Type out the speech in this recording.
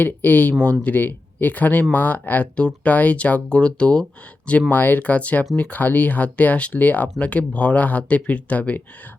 এই মন্দিরে। এখানে মা এতটাই জাগ্রত যে মায়ের কাছে আপনি খালি হাতে আসলে আপনাকে ভরা হাতে ফিরতে হবে।